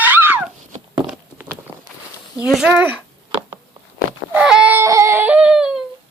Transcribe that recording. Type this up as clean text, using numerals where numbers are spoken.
User.